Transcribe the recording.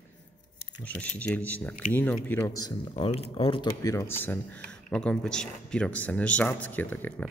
Może się dzielić na klinopiroksen, ortopiroksen. Mogą być pirokseny rzadkie, tak jak na